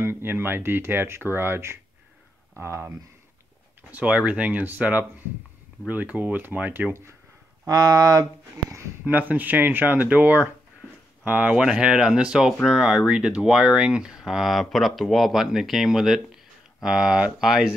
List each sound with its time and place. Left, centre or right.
0.0 s speech: right
3.9 s speech: centre
7.6 s speech: right
9.0 s speech: right
11.5 s speech: centre